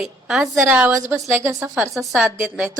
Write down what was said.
आज जरा आवाज बसलाय, घसा फारसा साथ देत नाही.